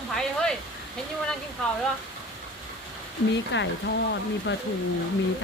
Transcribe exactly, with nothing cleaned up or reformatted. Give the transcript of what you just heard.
ไผเฮ้ยเห็นอยู่มานั่งกินข้าวเหรอ มีไก่ทอด มีปลาทู มี